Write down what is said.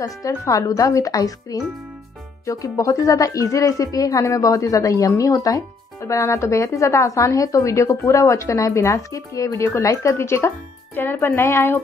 Custard falooda with ice cream, जो कि बहुत ही ज़्यादा इजी रेसिपी है, खाने में बहुत ही ज़्यादा यम्मी होता है और बनाना तो बेहद ही ज़्यादा आसान है। तो वीडियो को पूरा वॉच करना है बिना स्किप किए। वीडियो को लाइक कर दीजिएगा, चैनल पर नए आए हो।